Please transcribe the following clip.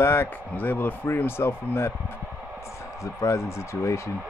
Back, was able to free himself from that surprising situation.